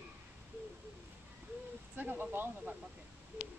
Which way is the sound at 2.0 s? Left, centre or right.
Right.